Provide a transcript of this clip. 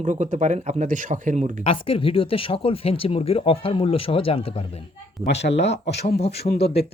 সংগ্রহ করতে পারেন আপনাদের শখের মুরগি। আজকের ভিডিওতে সকল ফেন্সি মুরগির অফার মূল্য সহ জানতে পারবেন। মাশাআল্লাহ, অসম্ভব সুন্দর দেখতে।